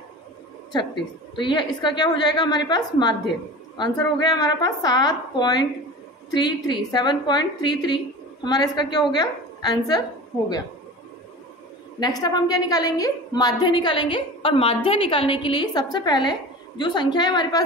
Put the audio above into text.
36। तो यह इसका क्या हो जाएगा हमारे पास माध्य। आंसर हो गया हमारे पास 7.33, 7.33 हमारा इसका क्या हो गया आंसर हो गया। नेक्स्ट अब हम क्या निकालेंगे, माध्य निकालेंगे। और माध्य निकालने के लिए सबसे पहले जो संख्या हमारे पास।